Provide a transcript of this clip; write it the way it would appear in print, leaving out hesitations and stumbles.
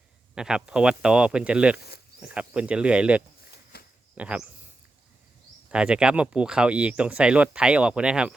นะครับ เพราะว่าตอเพิ่นจะเลิกนะครับ เพิ่นจะเลื่อยเลิก นะครับ ถ้าจะกลับมาปลูกข้าวอีกต้องใส่รถไถออกพุ่นนะครับ